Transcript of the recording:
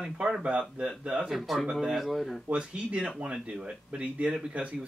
Part about the other part about that later was he didn't want to do it, but he did it because he was.